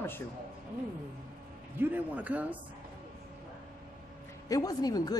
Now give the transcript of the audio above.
You. You didn't want to cuss? It wasn't even good.